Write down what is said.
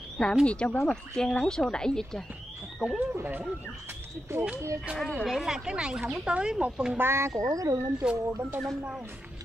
Làm gì trong đó mà chen lắng xô đẩy vậy trời. Cúng lễ. Vậy là cái này không tới 1/3 của cái đường lên chùa bên Tây Ninh đâu.